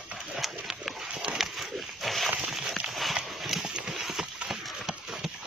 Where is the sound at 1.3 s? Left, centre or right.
Right.